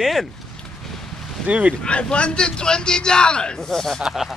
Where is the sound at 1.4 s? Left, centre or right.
Right.